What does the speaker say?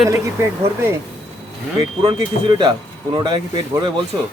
তাহলে কি পেট ভরবে? পেট পূরণ কি খিচুড়িটা 15 টাকায় কি পেট ভরবে বলছো?